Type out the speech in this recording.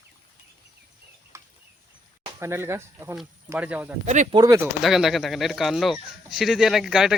Finally গাছ, এখন বাড়ি যাওয়া যাক। আরে পড়বে তো, দেখেন দেখেন দেখেন এর কাণ্ড, সিঁড়ি দিয়ে নাকি গাড়িটা।